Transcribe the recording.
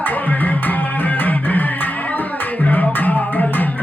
ஒரு மலரெடுத்து.